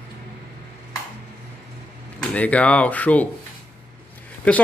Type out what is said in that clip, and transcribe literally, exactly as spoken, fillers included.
Legal, show. Pessoal,